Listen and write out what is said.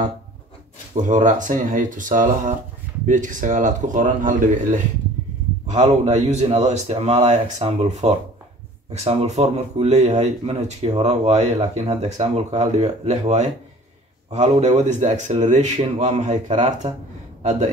Wuxuu raacsan yahay tusaalaha page-ka sagaalaad ku qoran 1.6. Waxaa lagu dhahay using, adoo isticmaalaya example 4. Example 4 markuu leeyahay manhajkii hore waaye, laakiin hadda exampleka 1.6 waaye. Waxaa lagu dhahay, what is the acceleration, waa maxay karaarta at the